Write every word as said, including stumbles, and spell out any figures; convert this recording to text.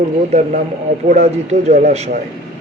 তার নাম অপরাজিত জলাশয়।